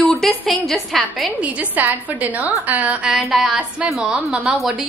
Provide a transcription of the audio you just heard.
Cutest thing just happened. We just sat for dinner and I asked my mom, Mama, what do